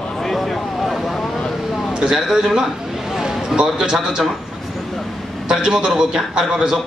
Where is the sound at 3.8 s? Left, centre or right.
Centre.